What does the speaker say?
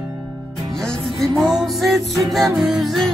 Il y a des mots, c'est super musique.